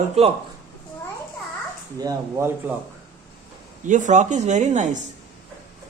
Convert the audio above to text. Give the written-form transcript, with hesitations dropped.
Clock. Yeah, wall clock. Your frock is very nice.